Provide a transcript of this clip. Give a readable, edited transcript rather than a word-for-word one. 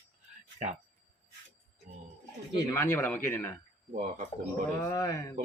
ครับ เมื่อกี้นี่มานี่บ่ล่ะเมื่อกี้นี่นะ บ่ครับผมบ่ได้ โอ้ย